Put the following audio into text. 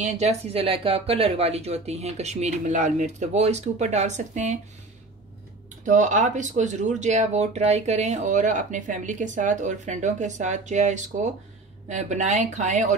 हैं, जैसी like colour वाली जो होती हैं कश्मीरी लाल मिर्च, तो वो इसके ऊपर डाल सकते हैं। तो आप इसको ज़रूर जो है वो ट्राई करें और अपने फैमिली के साथ और फ्रेंडों के साथ जो है इसको बनाएं, खाएं। और।